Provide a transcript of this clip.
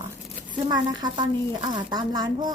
ซื้อมานะคะ ตอนนี้ตามร้านพวก